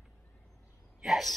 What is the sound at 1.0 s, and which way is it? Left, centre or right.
Speech, centre.